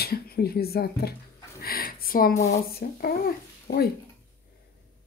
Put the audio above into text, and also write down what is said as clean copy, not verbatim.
Пульверизатор сломался. Ой.